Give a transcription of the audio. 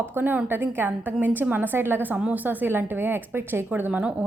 పాప్కార్నే ఉంటుంది. ఇంకా అంతకు మించి మన సైడ్ లాగా సమోసాస్ ఇలాంటివి ఏం ఎక్స్పెక్ట్ చేయకూడదు మనం.